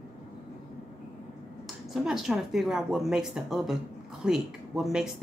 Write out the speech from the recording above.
Somebody's trying to figure out what makes the other click, what makes